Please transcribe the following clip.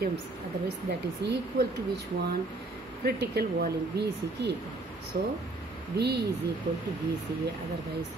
Otherwise that is equal to which one? Critical volume VC க்கு equal. So V is equal to VC. Otherwise.